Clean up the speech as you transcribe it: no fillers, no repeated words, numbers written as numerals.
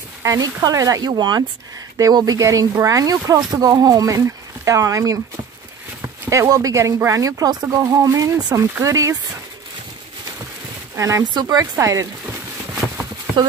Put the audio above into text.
Any color that you want. They will be getting brand new clothes to go home in. It will be getting brand new clothes to go home in, some goodies. And I'm super excited. So